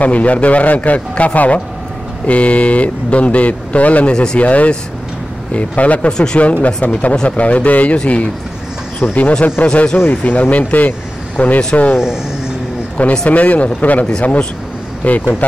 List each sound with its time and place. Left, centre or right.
0.0 s speech: left
4.1 s speech: centre
4.4 s speech: left
6.1 s speech: centre
6.4 s speech: left
9.3 s speech: left
12.9 s a man's voice: centre
13.3 s speech: left
15.0 s speech: left